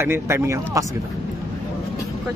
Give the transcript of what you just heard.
Ini timing yang pas gitu.